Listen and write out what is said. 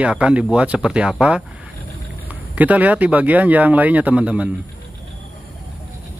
Akan dibuat seperti apa. Kita lihat di bagian yang lainnya teman-teman.